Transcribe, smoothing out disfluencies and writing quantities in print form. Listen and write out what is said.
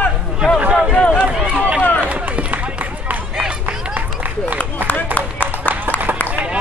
Go, go, go!